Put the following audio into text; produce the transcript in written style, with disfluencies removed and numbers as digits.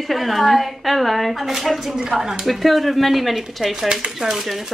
Hello. Hello. I'm attempting to cut an onion. We've peeled of many, many potatoes, which I will do in a